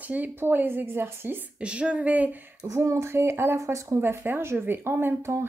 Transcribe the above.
Pour les exercices, je vais vous montrer à la fois ce qu'on va faire. Je vais en même temps